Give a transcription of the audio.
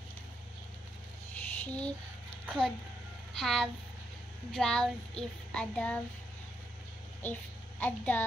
She could have drowned if a dove.